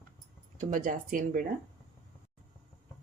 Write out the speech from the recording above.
ತುಂಬ ಜಾಸ್ತಿ ಏನು ಬೇಡ.